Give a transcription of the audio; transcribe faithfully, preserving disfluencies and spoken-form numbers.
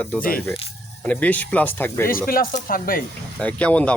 দুধ আসবে, মানে বিশ প্লাস থাকবে এগুলো। বিশ প্লাস তো থাকবেই। আহ, কেমন দাম?